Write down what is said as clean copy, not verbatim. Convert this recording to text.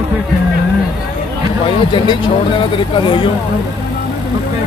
भाई झंडी छोड़ने का तरीका देखियो।